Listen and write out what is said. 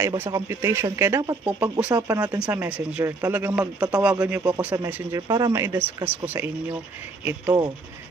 Iba sa computation. Kaya dapat po pag-usapan natin sa Messenger. Talagang magtatawagan niyo po ako sa Messenger para ma-discuss ko sa inyo ito.